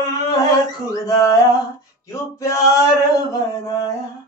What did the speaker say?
है खुदाया, क्यों प्यार बनाया।